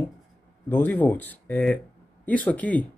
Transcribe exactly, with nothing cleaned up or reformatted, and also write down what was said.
doze volts. É, isso aqui.